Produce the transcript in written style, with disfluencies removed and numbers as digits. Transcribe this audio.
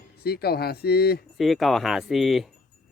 4954 4954